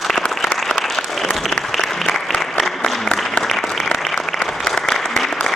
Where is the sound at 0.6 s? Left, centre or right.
Centre.